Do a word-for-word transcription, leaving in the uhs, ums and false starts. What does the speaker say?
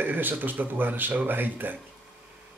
Yhdessätoista tuhannessa vähintäänkin.